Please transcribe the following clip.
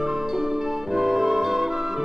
(no speech)